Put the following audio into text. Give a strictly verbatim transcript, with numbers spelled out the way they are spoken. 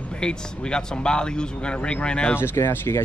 Baits. We got some ballyhoos we're gonna rig right now. I was just gonna ask you guys.